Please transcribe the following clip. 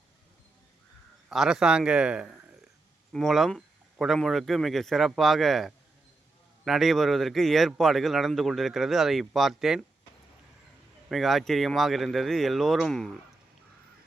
அரசாங்க மூலம் குடமுழுக்கு மிக சிறப்பாக நடைபெறுவதற்கு ஏற்பாடுகள் நடந்து கொண்டிருக்கிறது. அதை பார்த்தேன். மிக ஆச்சரியமாக இருந்தது. எல்லோரும்.